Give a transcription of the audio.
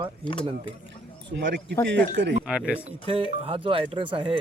ही विनंती. सुमारे किती एकर आहे? ॲड्रेस. इथे हा जो ॲड्रेस आहे.